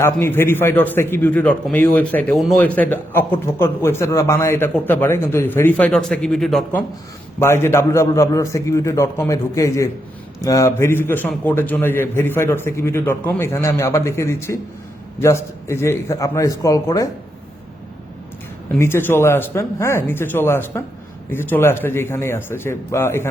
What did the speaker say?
আপনি verify.secubeauty.com এই ওয়েবসাইটে, অন্য ওয়েবসাইট অক্ষর ফক্ষর ওয়েবসাইট ওরা বানায় এটা করতে পারে, কিন্তু verify.secubeauty.com বা এই যে www.secubeauty.com এ ঢুকে এই যে ভেরিফিকেশন কোডের জন্য এই যে verify.secubeauty.com, এখানে আমি আবার দেখিয়ে দিচ্ছি। জাস্ট এই যে আপনার স্ক্রল করে নিচে চলে আসবেন, হ্যাঁ নিচে চলে আসবেন, নিচে চলে আসলে যে এখানেই আছে সে, বা এখানে।